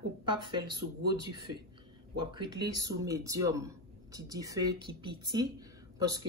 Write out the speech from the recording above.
Ou pap fè l sou gwo dife. W ap kwit li sou medyòm, ti dife ki piti, paske.